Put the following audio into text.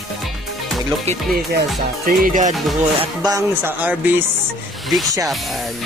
Naglocate ni siya sa Trinidad, Bohol, atbang sa Arby's Big Shop. And